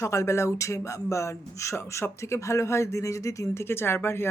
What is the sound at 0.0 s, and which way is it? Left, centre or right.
A woman's voice, left.